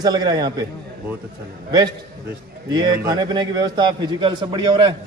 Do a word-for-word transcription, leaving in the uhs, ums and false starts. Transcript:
कैसा लग रहा है यहाँ पे? बहुत अच्छा लग रहा है। बेस्ट। बेस्ट। ये खाने पीने की व्यवस्था, फिजिकल सब बढ़िया हो रहा है?